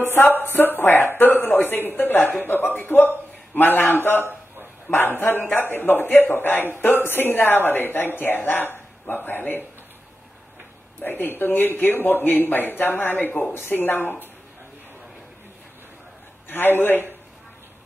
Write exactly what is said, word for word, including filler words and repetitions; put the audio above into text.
Sóc sức khỏe tự nội sinh, tức là chúng tôi có cái thuốc mà làm cho bản thân các cái nội tiết của các anh tự sinh ra và để cho anh trẻ ra và khỏe lên. Đấy thì tôi nghiên cứu một nghìn bảy trăm hai mươi cụ sinh năm hai mươi.